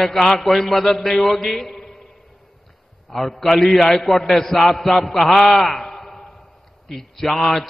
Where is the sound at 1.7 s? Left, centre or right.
Left.